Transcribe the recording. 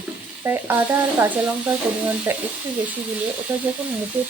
তাই আদা আর কাঁচা লঙ্কার পরিমাণটা একটু বেশি দিলে ওটা যখন মুখে।